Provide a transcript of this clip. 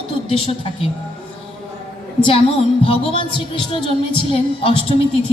উদ্দেশ্য থাকে। যেমন ভগবান শ্রীকৃষ্ণ জন্মেছিলেন অষ্টমী তিথি।